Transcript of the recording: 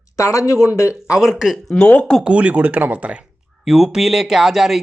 തടഞ്ഞുകൊണ്ട് അവർക്ക് നോക്കുകൂലി കൊടുക്കണമത്രേ. UP-യിലേക്ക് ആചാരം.